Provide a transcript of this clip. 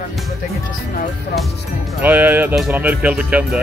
Nieuwe dingetjes vanuit Franse smoken. Oh ja, dat is in Amerika heel bekend, hè.